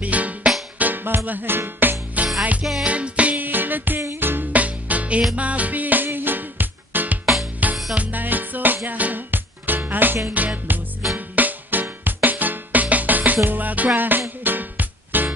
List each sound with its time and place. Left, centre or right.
0.0 s music: right
2.6 s music: centre
2.9 s music: right